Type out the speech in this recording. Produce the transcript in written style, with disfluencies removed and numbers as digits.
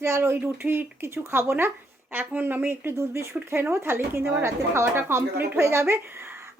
আর ওই রুটি কিছু খাবো না, এখন আমি একটু দুধ বিস্কুট খেয়ে নেবো, তাহলেই কিন্তু আমার রাতের খাওয়াটা কমপ্লিট হয়ে যাবে।